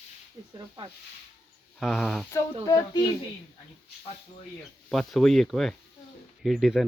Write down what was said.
तिसरं पाच. हां हां हां चौथं तीन. पाचवं एक. होय. हे डिझाईन.